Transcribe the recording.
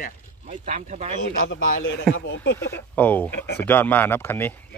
ไม่ตามสบาย ตามสบายเลยนะครับผม โอ้สุดยอดมากนะครับคันนี้